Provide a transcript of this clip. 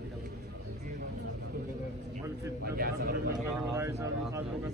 والفتنة أكبر من القتل ولا يزال يقاتلك.